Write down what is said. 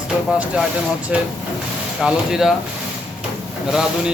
পাঁচটি আইটেম হচ্ছে কালো জিরা, রাঁধুনি।